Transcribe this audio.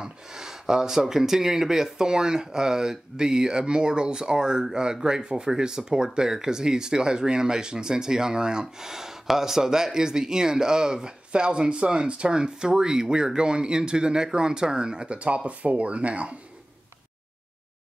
So continuing to be a thorn, the Immortals are grateful for his support there because he still has reanimation since he hung around. So that is the end of Thousand Sons turn 3. We are going into the Necron turn at the top of 4 now.